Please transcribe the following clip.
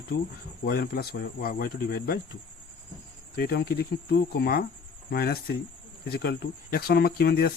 Two y one plus y two divide by two। তো এইটো আমি কি লিখিম? 2 comma minus 3 is equal to x one আমাক কিমান দিয়া আছে?